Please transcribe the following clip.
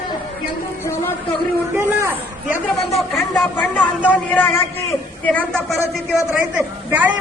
ಎಂದು ಚಲೋ ತೊಗರಿ ಉಂಡಿಲ್ಲ. ಎದ್ರ ಬಂದವ್ ಖಂಡ ಪಂಡ ಅಂದವ್ ನೀರಾಗ ಹಾಕಿ ತಿನ್ನಂತ ಪರಿಸ್ಥಿತಿ ಇವತ್ತು ರೈತ ಬ್ಯಾಳಿ.